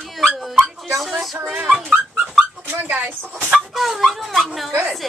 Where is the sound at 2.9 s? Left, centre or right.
Right.